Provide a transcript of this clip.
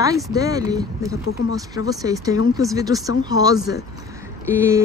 Atrás dele, daqui a pouco eu mostro pra vocês, tem um que os vidros são rosa. E